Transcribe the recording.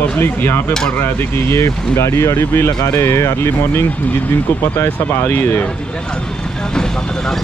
Public यहाँ पे बढ़ रहा है। देखिए ये गाड़ी वाड़ी भी लगा रहे हैं अर्ली मॉर्निंग, जिनको पता है सब आ रही है।